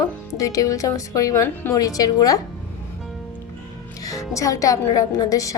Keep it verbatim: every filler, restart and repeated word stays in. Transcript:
দুই টেবিল চামচ পরিমাণ মরিচের গুঁড়া। ঝালটা আপনারা আপনাদের।